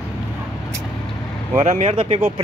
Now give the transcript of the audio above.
Agora a merda pegou.